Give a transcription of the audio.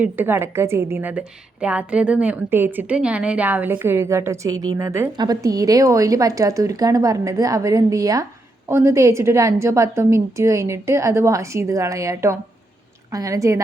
ഇട്ട് കിടക്കുക ചെയ്തിരുന്നത്. രാത്രി അത് തേച്ചിട്ട് ഞാൻ രാവിലെ കഴുകുക കേട്ടോ ചെയ്തിരുന്നത്. അപ്പോൾ തീരെ ഓയിൽ പറ്റാത്തവർക്കാണ് പറഞ്ഞത്. അവരെന്ത് ചെയ്യുക, ഒന്ന് തേച്ചിട്ട് ഒരു 5-10 മിനിറ്റ് കഴിഞ്ഞിട്ട് അത് വാഷ് ചെയ്ത് കളയുക കേട്ടോ. അങ്ങനെ ചെയ്താൽ.